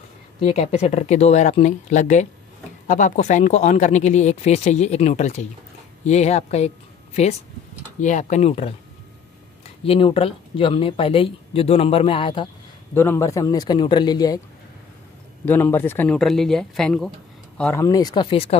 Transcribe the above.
तो ये कैपेसिटर के दो वायर अपने लग गए। अब आपको फ़ैन को ऑन करने के लिए एक फेस चाहिए, एक न्यूट्रल चाहिए। ये है आपका एक फेस, ये है आपका न्यूट्रल। ये न्यूट्रल जो हमने पहले ही जो 2 नंबर में आया था, 2 नंबर से हमने इसका न्यूट्रल ले लिया है, 2 नंबर से इसका न्यूट्रल ले लिया है फ़ैन को, और हमने इसका फेस का।